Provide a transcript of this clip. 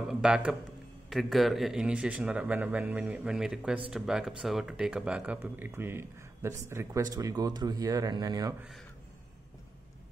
Backup trigger initiation, or when we request a backup server to take a backup, it will, that request will go through here, and then you know.